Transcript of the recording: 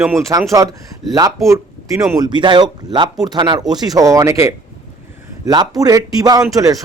তৃণমূল সাংসদ, লাভপুর তৃণমূল বিধায়ক, লাভপুর থানার ওসি সহ অনেকে। লাভপুরের টিবা অঞ্চলের।